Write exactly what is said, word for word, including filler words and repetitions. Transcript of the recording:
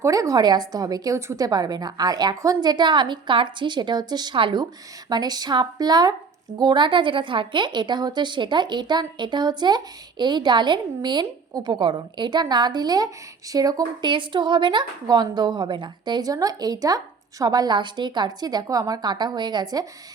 করে ঘরে আসতে হবে, কেউ ছুতে পারবে না। আর এখন যেটা আমি কাটছি সেটা হচ্ছে শালুক, মানে শাপলার গোড়াটা যেটা থাকে এটা হচ্ছে সেটা, এটা এটা হচ্ছে এই ডালের মেন উপকরণ। এটা না দিলে সেরকম টেস্টও হবে না, গন্ধও হবে না। তাই জন্য এইটা সবার লাস্টেই কাটছি। দেখো আমার কাটা হয়ে গেছে।